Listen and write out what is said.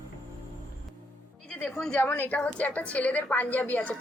এই যে দেখুন, যেমন এটা হচ্ছে একটা ছেলেদের পাঞ্জাবি আছে।